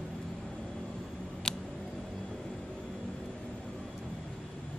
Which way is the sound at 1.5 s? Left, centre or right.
Centre.